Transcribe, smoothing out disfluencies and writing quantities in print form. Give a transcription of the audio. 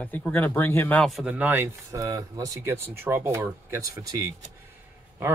I think we're going to bring him out for the ninth, unless he gets in trouble or gets fatigued. All